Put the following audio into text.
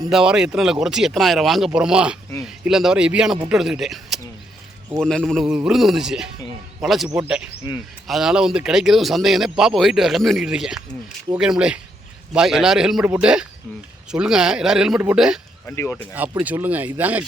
இந்த வாரம் எத்தனை குறைச்சி எத்தனாயிரம் வாங்க போகிறோமோ, இல்லை இந்த வாரம் ஹெவியான புட்டு எடுத்துக்கிட்டேன். ஒரு ரெண்டு மூணு விருந்து வந்துச்சு, வளைச்சி போட்டேன். அதனால் வந்து கிடைக்கிறதும் சந்தேகம் தான். பாப்பா வெயிட் கம்மி பண்ணிக்கிட்டு இருக்கேன். ஓகே நம்மளே பாய். எல்லோரும் ஹெல்மெட் போட்டு சொல்லுங்கள், எல்லோரும் ஹெல்மெட் போட்டு வண்டி ஓட்டுங்க. அப்படி சொல்லுங்கள். இதாங்க.